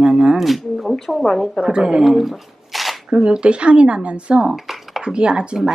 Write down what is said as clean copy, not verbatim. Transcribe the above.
엄청 많이 들어가긴 그래. 한다. 그리고 이것도 향이 나면서 국이 아주.